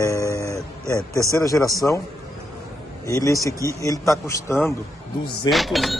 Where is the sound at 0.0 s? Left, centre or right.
Centre.